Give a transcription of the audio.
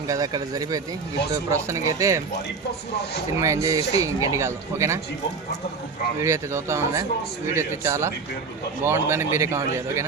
ఇంకా అది అక్కడ జరిపోయింది. ఇప్పుడు ప్రస్తుతానికి అయితే సినిమా ఎంజాయ్ చేసి ఇంకింటికి వెళ్దాం, ఓకేనా? వీడియో అయితే చూస్తా ఉండే, వీడియో అయితే చాలా బాగుంటుందని మీరే కామెంట్ చేయాలి, ఓకేనా?